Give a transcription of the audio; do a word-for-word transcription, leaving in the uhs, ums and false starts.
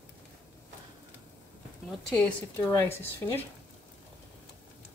I'm gonna taste if the rice is finished.